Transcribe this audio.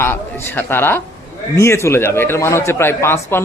তারা নিয়ে চলে যাবে। এটার মান হচ্ছে প্রায় 55।